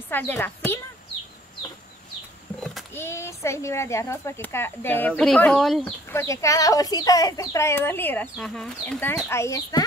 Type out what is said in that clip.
Sal de la fina. Y 6 libras de arroz porque de frijol. Porque cada bolsita de este trae 2 libras. Ajá. Entonces ahí está.